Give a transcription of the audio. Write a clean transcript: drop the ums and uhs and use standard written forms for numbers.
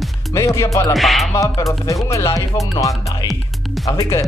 Me dijo que iba para las Bahamas, pero según el iPhone no anda ahí. Así que